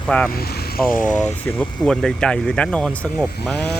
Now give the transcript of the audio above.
ความ เสียงรบกวนใด ๆ เลยนะนอนสงบมา